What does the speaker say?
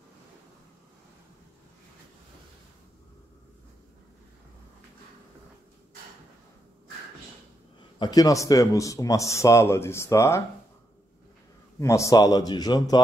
Aqui nós temos uma sala de estar, uma sala de jantar.